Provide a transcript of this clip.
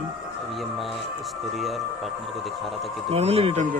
अब ये मैं उस कुरियर पार्टनर को दिखा रहा था कि देखो यहाँ पर। नॉर्मली रिटर्न कर।